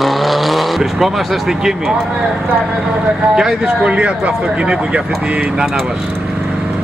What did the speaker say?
Βρισκόμαστε στην Κύμη. Ποια η δυσκολία του αυτοκινήτου για αυτή την ανάβαση;